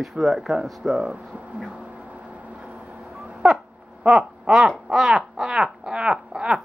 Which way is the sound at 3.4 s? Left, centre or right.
Centre.